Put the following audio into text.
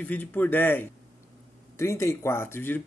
Divide por 10. 34 dividido